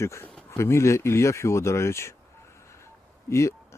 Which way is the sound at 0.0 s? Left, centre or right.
Left.